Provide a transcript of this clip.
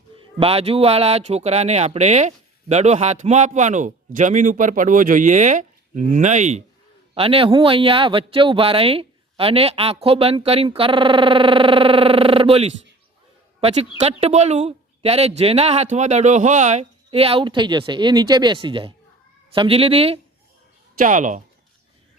બાજુવાળા છોકરાને આપણે દડો હાથમાં આપવાનો, જમીન ઉપર પડવો જોઈએ નહીં. અને હું અહીંયા વચ્ચે ઊભા રહી અને આંખો બંધ કરીને કર બોલીશ. પછી કટ બોલું ત્યારે જેના હાથમાં દડો હોય એ આઉટ થઈ જશે, એ નીચે બેસી જાય. સમજી લીધી? ચાલો.